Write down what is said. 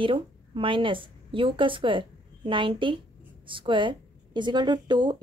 0 minus u का square 90 square is equal to 2।